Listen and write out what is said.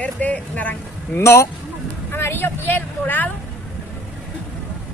Verde, naranja. No. Amarillo, piel, morado.